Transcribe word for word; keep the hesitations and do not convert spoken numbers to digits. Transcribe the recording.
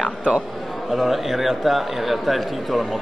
Allora, in realtà, in realtà il titolo è molto